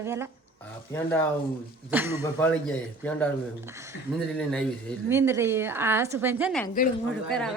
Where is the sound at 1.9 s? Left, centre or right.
Centre.